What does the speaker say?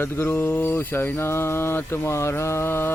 Sadguru Sainath Maharaj.